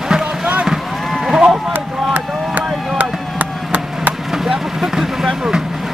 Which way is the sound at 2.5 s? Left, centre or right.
Right.